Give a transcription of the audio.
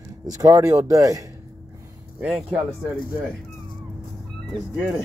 It's cardio day and calisthenic day. Let's get it.